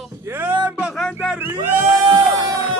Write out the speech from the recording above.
¡Tiempo, gente! ¡Ruido!